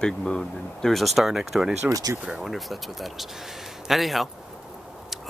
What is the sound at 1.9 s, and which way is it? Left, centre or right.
Speech, right.